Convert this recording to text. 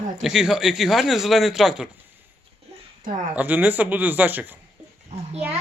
Який гарний зелений трактор. Так. А в Дениса буде зайчик. Ага.